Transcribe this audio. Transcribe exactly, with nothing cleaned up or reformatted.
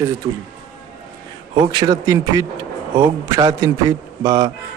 যে তুলি হোক সেটা তিন ফিট হোক, সাড়ে তিন ফিট বা।